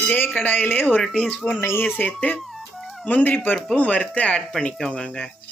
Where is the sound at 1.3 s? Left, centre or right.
Centre.